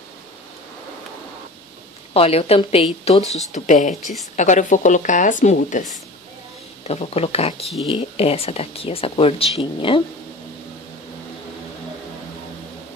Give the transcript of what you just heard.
Olha, eu tampei todos os tubetes, agora eu vou colocar as mudas. Então, eu vou colocar aqui essa daqui, essa gordinha.